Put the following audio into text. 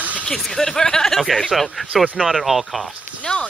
It's good for us. Okay, so it's not at all costs. No.